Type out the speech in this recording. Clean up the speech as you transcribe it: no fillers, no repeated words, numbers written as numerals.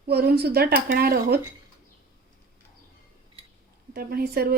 वरून सुद्धा टाकणार आहोत. आता आपण हे सर्व